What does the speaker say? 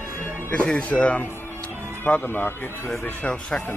This is part of the market where they sell second.